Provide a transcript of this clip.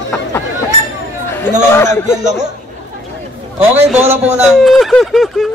Ginawang rugby ang laro. Okay, bola po ng.